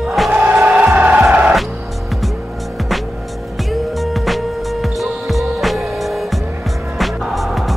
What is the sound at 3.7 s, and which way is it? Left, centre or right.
Music, centre.